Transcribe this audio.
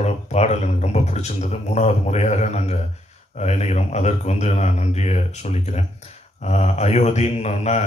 பாடல் எனக்கு ரொம்ப பிடிச்சிருந்தது. மூணாவது முறையாக நாங்கள் இணைகிறோம். அதற்கு வந்து நான் நன்றியை சொல்லிக்கிறேன். அயோத்தின்னா.